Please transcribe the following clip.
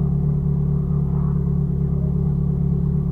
(no speech)